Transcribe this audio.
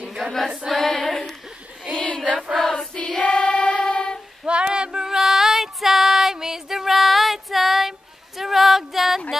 Jingle bells in the frosty air. Whatever right time is the right time to rock the night.